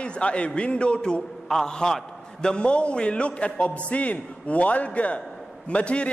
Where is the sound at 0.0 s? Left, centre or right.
Left.